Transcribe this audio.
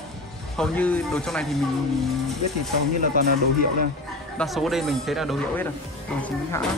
Hầu như đồ trong này thì mình biết thì hầu như là toàn là đồ hiệu thôi. Đa số đây mình thấy là đồ hiệu hết rồi, đồ chính hãng.